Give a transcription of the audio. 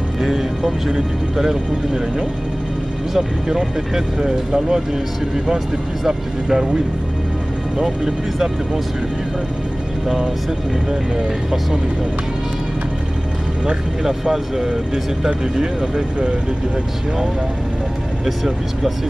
Et comme je l'ai dit tout à l'heure au cours d'une réunion, nous appliquerons peut-être la loi de survivance des plus aptes de Darwin. Donc les plus aptes vont survivre dans cette nouvelle façon de faire les choses. On a fini la phase des états des lieux avec les directions, les services placés.